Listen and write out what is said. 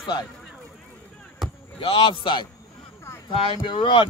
Offside. You're offside. Time you run.